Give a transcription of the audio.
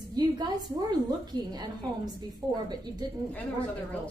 You guys were looking at homes before, but you didn't. And there was other